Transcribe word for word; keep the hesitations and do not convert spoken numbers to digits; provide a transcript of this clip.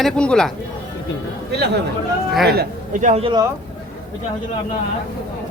এখানে কোনগুলা? হ্যাঁ। এটা হয়েছিল এটা হয়েছিল আপনার।